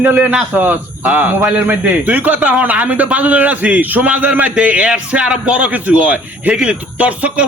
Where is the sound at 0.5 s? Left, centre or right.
Right.